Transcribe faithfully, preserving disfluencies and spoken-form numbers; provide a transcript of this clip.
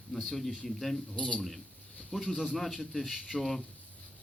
На сьогоднішній день головним. Хочу зазначити, що